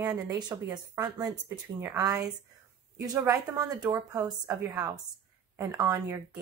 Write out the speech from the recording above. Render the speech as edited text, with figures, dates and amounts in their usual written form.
And they shall be as frontlets between your eyes. You shall write them on the doorposts of your house and on your